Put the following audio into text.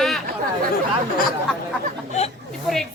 இப்போ ஒரு.